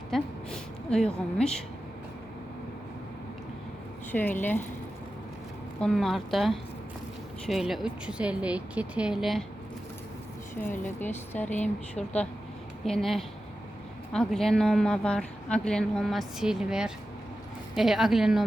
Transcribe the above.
Uygunmuş. Şöyle bunlar da şöyle 352 TL. Şöyle göstereyim. Şurada yine aglenoma var. Aglenoma silver. Aglenoma.